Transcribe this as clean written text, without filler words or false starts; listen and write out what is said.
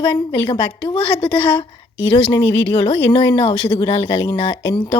Welcome back to అద్భుత. ఈరోజు నేను ఈ వీడియోలో ఎన్నో ఎన్నో ఔషధ గుణాలు కలిగిన ఎంతో